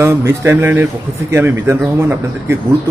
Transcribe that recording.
Miss টাইমলাইনের পক্ষ থেকে আমি মিজান রহমান আপনাদেরকে গুরুত্ব।